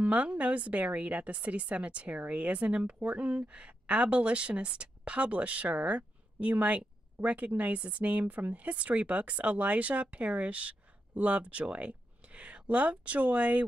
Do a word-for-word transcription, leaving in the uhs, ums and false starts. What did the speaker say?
Among those buried at the city cemetery is an important abolitionist publisher. You might recognize his name from history books, Elijah Parish Lovejoy. Lovejoy.